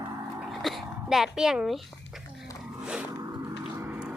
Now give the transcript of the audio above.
แดดเปรี้ยงนี่